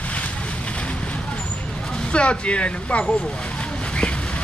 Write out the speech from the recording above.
最后一个200块无啊。